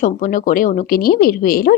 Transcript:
সম্পূর্ণ করে অনুকে নিয়ে বের হয়ে এলো।